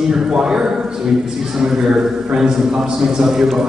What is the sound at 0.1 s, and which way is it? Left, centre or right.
A man's voice, centre.